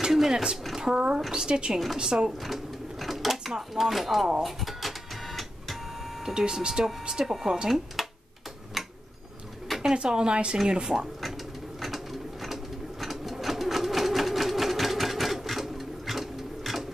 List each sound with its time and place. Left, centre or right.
0.0 s a sound: centre
0.9 s speech: right
2.4 s sewing machine: centre
3.5 s speech: centre
4.4 s a sound: centre
6.2 s speech: centre
8.8 s tick-tock: centre
9.9 s speech: right
11.8 s bird: centre
13.0 s sewing machine: centre